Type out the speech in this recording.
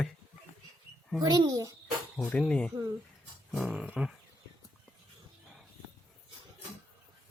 হরিণ নিয়ে। হরিণ নিয়ে। হুম। হুম।